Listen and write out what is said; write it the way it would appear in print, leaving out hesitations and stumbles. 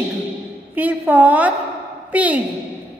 P for pig.